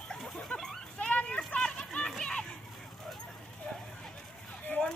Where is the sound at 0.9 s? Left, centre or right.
Left.